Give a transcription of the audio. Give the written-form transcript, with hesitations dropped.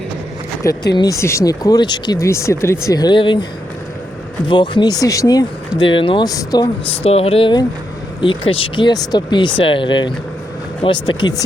П'ятимісячні курочки 230 гривень, двохмісячні 90, 100 гривень і качки 150 гривень. Ось такі ціни.